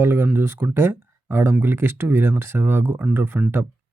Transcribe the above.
వాళ్ళు కానీ చూసుకుంటే Adam Gilchrist, Virender Sehwag and Flintoff.